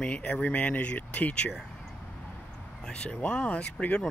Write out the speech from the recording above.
Every man is your teacher. I said, wow, that's a pretty good one.